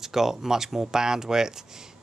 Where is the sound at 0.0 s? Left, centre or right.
Centre.